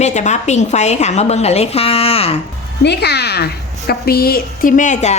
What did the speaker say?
แม่จะมาปิ้งไฟค่ะ มาเบิ่งกันเลยค่ะ นี่ค่ะกะปิที่แม่จะ